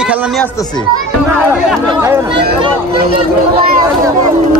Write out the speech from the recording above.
খেলনা নিয়ে আসতেছি।